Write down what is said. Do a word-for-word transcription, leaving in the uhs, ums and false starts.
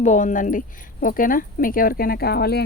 బాగుందండి. ఓకేనా? మీకు ఎవరికైనా కావాలి.